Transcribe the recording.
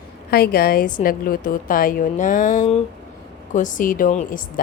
Hi guys, nagluto tayo ng kusidong isda.